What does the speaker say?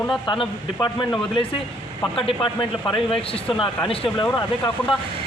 తన డిపార్ట్మెంట్ను వదిలేసి పక్క డిపార్ట్మెంట్లు పర్యవేక్షిస్తున్న కానిస్టేబుల్ ఎవరు? అదే కాకుండా